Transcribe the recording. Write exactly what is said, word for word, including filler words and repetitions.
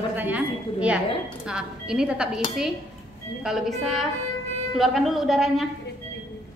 Pertanyaan? Iya. Nah, ini tetap diisi. Kalau bisa keluarkan dulu udaranya.